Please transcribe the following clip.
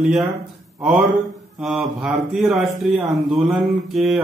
लिया और भारतीय राष्ट्रीय आंदोलन के।